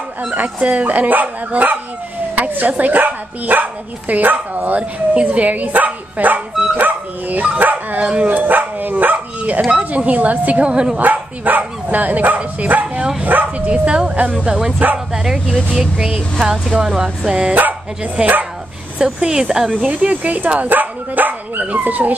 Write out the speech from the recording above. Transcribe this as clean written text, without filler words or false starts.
Active energy level. He acts just like a puppy, even though he's 3 years old. He's very sweet, friendly, as you can see. And we imagine he loves to go on walks, even though he's not in the greatest shape right now to do so. But once he's all better, he would be a great pal to go on walks with and just hang out. So please, he would be a great dog for anybody in any living situation.